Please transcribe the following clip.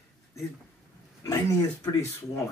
My knee is pretty swollen.